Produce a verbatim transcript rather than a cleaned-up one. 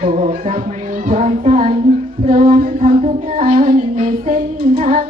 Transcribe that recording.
บอกกับความฝัน พร้อมทำทุกงานในเส้นทาง